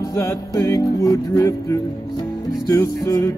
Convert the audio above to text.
I think we're drifters, still searching.